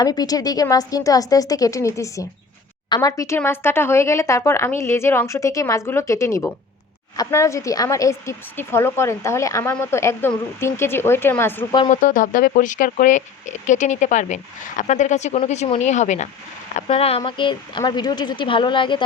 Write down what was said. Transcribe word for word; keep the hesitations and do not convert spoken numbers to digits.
আমি পিঠের দিকের মাছ কিন্তু আস্তে আস্তে কেটে নিতেছি। আমার পিঠের মাছ কাটা হয়ে গেলে তারপর আমি লেজের অংশ থেকে মাছগুলো কেটে নিব। আপনারা যদি আমার এই টিপসটি ফলো করেন তাহলে আমার মতো একদম তিন কেজি ওয়েটের মাছ রূপার মতো ধবধবে পরিষ্কার করে কেটে নিতে পারবেন। আপনাদের কাছে কোনো কিছু মনেই হবে না। আপনারা আমাকে আমার ভিডিওটি যদি ভালো লাগে।